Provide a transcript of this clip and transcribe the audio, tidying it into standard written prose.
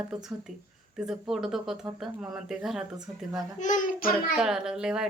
घरातच होती. तिचं पोट दुखत होतं म्हणून ते घरातच होती बघा. परत कळालं लय वाईट.